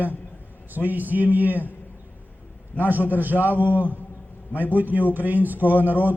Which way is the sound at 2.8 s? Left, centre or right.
Right.